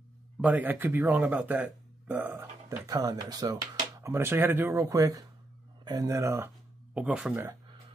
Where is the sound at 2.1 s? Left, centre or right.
Right.